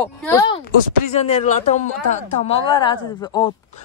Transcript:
Não. Os prisioneiros lá tão mó barato. Oh,